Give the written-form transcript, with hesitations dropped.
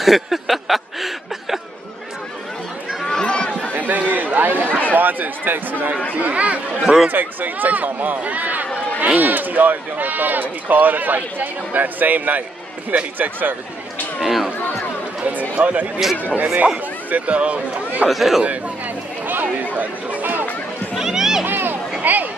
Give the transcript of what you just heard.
And thing is, I didn't respond to his text and I didn't see it. Bro. He text my mom. Damn. She always on her phone, and he called us like that same night that he texted her. Damn. And then, oh no, he did. And then he sent the How the hell? Hey.